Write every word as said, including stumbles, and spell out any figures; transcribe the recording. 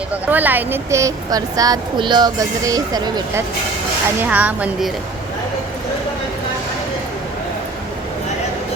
सर्व लाईनीत ते प्रसाद, फुलं, गजरे सर्व भेटतात आणि हा मंदिर आहे.